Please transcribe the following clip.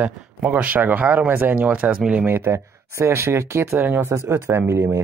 Magassága 3800 mm, szélessége 2850 mm.